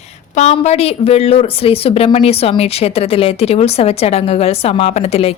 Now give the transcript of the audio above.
പാമ്പാടി വെള്ളൂർ ശ്രീ സുബ്രഹ്മണ്യ സ്വാമി ക്ഷേത്രത്തിലെ തിരുവുത്സവ ചടങ്ങുകൾ സമാപനത്തിലേക്ക്.